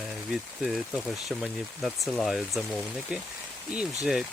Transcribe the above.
Від того, що мені надсилають замовники, і вже.